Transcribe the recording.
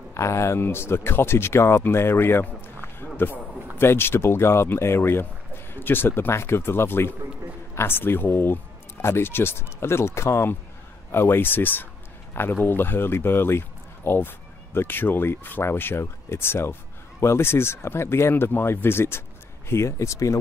And the cottage garden area, the vegetable garden area, just at the back of the lovely Astley Hall, and it's just a little calm oasis out of all the hurly-burly of the Chorley Flower Show itself. Well, this is about the end of my visit here. It's been a